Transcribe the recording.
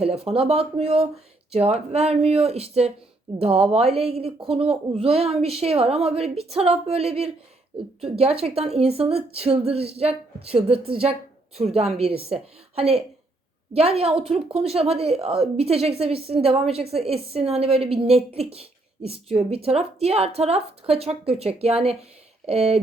Telefona bakmıyor, cevap vermiyor. İşte davayla ilgili konu uzayan bir şey var ama böyle bir taraf böyle bir gerçekten insanı çıldırtacak türden birisi. Hani gel ya oturup konuşalım, hadi bitecekse bitsin, devam edecekse etsin, hani böyle bir netlik istiyor bir taraf. Diğer taraf kaçak göçek yani.